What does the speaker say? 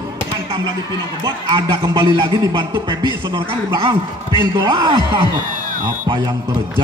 Hantam lagi Pino Kebot, ada kembali lagi dibantu Pebi, sodorkan ke belakang Pento. Apa yang terjadi?